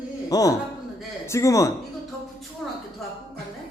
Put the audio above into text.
안 아팠는데 지금은? 이거 더 붙이고 나니까 더 아픈 것 같네.